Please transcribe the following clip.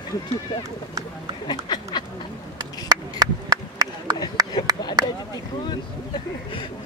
Ada aja tikus.